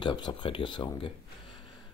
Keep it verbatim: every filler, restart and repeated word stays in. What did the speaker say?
आप सब खैरियत से होंगे।